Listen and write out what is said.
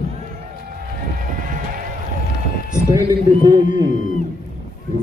Standing before you.